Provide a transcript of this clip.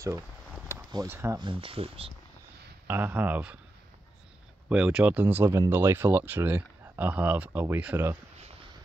So, what is happening, troops? I have, well, Jordan's living the life of luxury. I have a Wayfarer.